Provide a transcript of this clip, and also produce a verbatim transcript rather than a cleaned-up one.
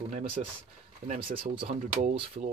Nemesis. The Nemesis holds a hundred balls full.